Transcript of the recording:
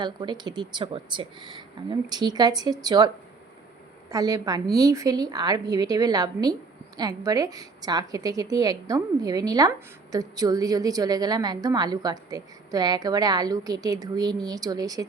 করে খেতে ইচ্ছা করছে। আমি বললাম ঠিক আছে চল তাহলে বানিয়েই ফেলি, আর ভেবে টেবে লাভ নেই, একবারে চা খেতে খেতেই একদম ভেবে নিলাম। তো জলদি জলদি চলে গেলাম একদম আলু কাটতে। তো একেবারে আলু কেটে ধুয়ে নিয়ে চলে এসেছি।